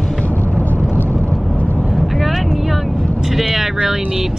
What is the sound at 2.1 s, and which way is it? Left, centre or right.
Vehicle, centre.